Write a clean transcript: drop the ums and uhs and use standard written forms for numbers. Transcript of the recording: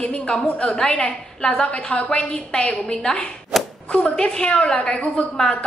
Mình có mụn ở đây này là do cái thói quen nhịn tè của mình đấy. Khu vực tiếp theo là cái khu vực mà